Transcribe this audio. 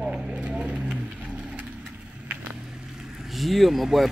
Yeah, my boy.